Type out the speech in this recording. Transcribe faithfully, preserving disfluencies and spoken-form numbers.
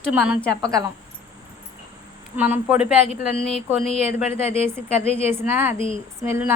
మనం చెప్పగలం. మనం పొడి ప్యాకెట్లన్నీ కొని ఏది పడితే అది వేసి కర్రీ చేసినా అది స్మెల్.